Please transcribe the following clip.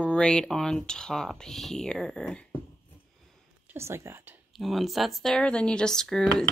Right on top here. Just like that. And once that's there, then you just screw